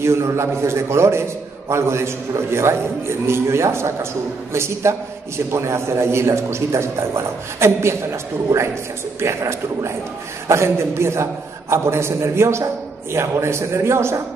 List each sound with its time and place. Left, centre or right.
0.0 s a man's voice: right